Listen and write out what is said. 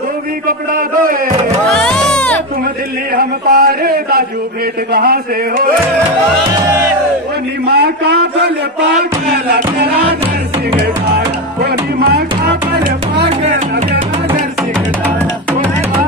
भी कपड़ा धोए, तुम दिल्ली हम पार, दाजू भेंट कहाँ से होए। ओ नीमा का फल पाक लकरा नरसिंह डाड़ा, ओ नीमा का फल पाक लकरा नरसिंह डाड़ा।